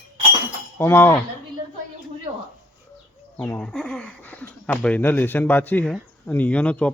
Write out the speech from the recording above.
ઓમ આવો, ઓમ આવો. આ ભાઈને લેસન બાકી છે અને ઈયોનો ચોપ.